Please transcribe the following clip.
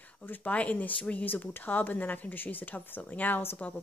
I'll just buy it in this reusable tub and then I can just use the tub for something else, blah, blah,